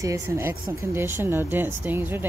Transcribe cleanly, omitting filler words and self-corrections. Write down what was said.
It's in excellent condition, no dents, stings, or